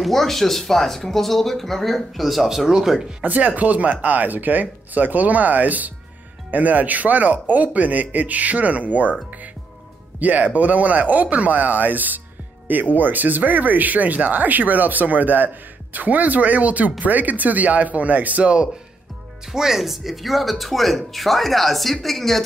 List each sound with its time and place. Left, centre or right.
0.0 s speech: centre
3.2 s speech: right
10.1 s speech: right
19.5 s speech: centre